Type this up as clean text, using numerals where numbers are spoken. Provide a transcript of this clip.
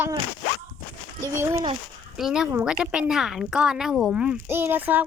รีวิวให้หน่อย นี่นะผมก็จะเป็นฐานก้อนนะผม นี่นะครับ